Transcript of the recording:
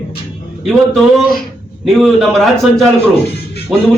ಇವತ್ತು ನೀವು ನಮ್ಮ ರಾಜ್ಯ ಸಂಚಾಲಕರು ಒಂದು.